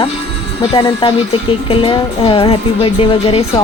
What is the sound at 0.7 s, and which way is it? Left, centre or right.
Speech, left.